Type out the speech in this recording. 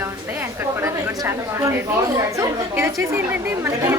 ఉంటాయి అండ్ కట్టుకోవడానికి కూడా చాలా బాగుంటాయి. సో ఇది వచ్చేసి ఏంటంటే మనకి.